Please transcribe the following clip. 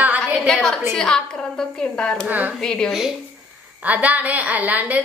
അതിന്റെ കുറച്ച് ആക്രാന്തൊക്കെ ഉണ്ടായിരുന്നു വീഡിയോയില്. അതാണ്, അല്ലാണ്ട്.